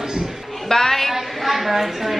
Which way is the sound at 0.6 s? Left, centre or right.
Centre.